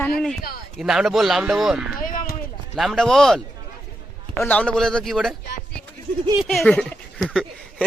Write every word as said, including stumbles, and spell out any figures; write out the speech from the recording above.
কি নামটা বল, নামটা বল, নামটা বল। ওর নামটা বলে তো কি বলে।